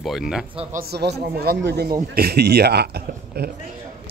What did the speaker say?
Gebäuden, ne? Hast du was am Rande genommen? Ja.